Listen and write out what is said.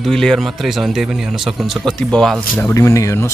दुई लेयर मात्रै छ भने त्यही पनि हेर्न सक्नुहुन्छ कति बवाल छ। यतापट्टि पनि हेर्नुहोस्।